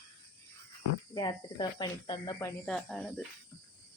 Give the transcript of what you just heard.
രാത്രി പണി തന്ന പണി ആണത്.